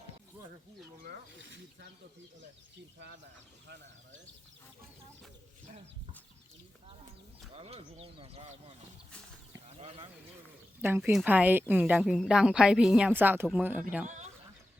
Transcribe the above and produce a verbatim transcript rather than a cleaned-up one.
ดังพิงไพ่อืมดังพิงดังไพ่พิงยามเช้าทุกมื้อพี่น้อง